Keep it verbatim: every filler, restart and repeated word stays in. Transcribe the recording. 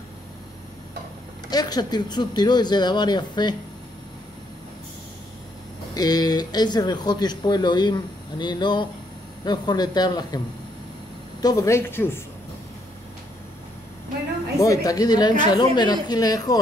איך שתרצו, תראו איזה דבר יפה. אה, איזה ריחות יש פה אלוהים, אני לא, לא יכול לתאר לכם. טוב, grape juice. בואי, תגידי להם שלום ונתחיל לאכול.